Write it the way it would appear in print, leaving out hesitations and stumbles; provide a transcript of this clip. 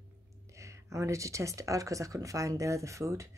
I wanted to test it out because I couldn't find the other food.